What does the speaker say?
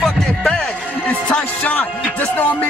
Fucking bag. It's Tyshun. Just know I'm in.